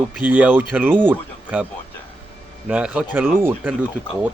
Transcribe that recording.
เพียวชะลูดครับ นะเขาชะลูดท่านดูสุโข